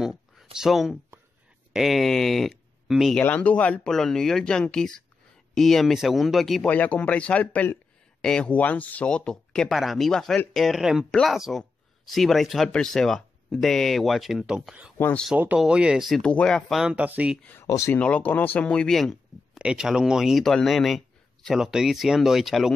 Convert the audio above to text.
Son Miguel Andújar por los New York Yankees y en mi segundo equipo allá con Bryce Harper, Juan Soto, que para mí va a ser el reemplazo si Bryce Harper se va de Washington. Juan Soto, oye, si tú juegas fantasy o si no lo conoces muy bien, échale un ojito al nene. Se lo estoy diciendo, échale un